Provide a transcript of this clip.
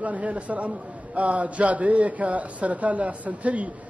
هەیە لەسەر ئەم جادەیە کە سەرەتا لە سنتەری.